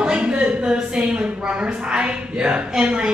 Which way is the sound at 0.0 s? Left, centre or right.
Right.